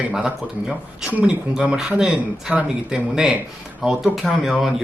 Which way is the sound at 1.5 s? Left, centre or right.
Centre.